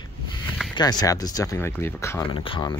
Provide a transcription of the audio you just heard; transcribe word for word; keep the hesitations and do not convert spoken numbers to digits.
If you guys have this, definitely like leave a comment, a comment.